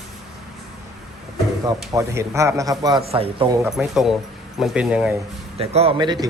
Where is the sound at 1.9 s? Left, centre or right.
Centre.